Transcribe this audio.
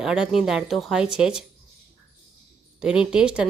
અડદની દાળ તો હોય છે જ, તો એની ટેસ્ટ.